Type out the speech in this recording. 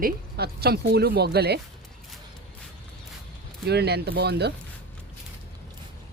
అచ్చం పూలు మొగ్గలే. చూడండి ఎంత బాగుందో.